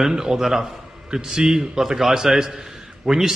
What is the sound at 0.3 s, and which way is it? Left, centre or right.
A man's voice, centre.